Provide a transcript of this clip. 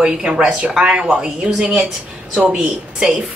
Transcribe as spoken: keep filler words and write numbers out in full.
Where you can rest your iron while you're using it, so it'll be safe.